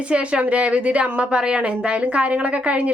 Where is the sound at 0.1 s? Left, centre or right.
Right.